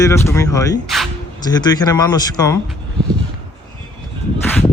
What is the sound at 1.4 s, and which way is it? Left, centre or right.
Speech, centre.